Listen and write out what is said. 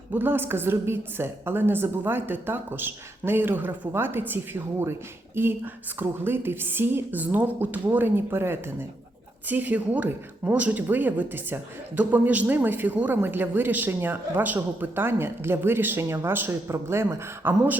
Будь ласка, зробіть це, але не забувайте також нейрографувати ці фігури і скруглити всі знов утворені перетини. Ці фігури можуть виявитися допоміжними фігурами для вирішення вашого питання, для вирішення вашої проблеми, а можуть